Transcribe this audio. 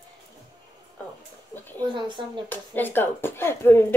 Oh, okay. Was on something percent. Let's go.